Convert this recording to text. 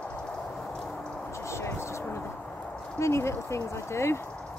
It just shows just one of the many little things I do.